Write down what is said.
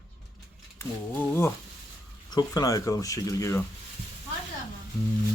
Oo, çok fena yakalamış çekirgeyi o. Harbiden mi?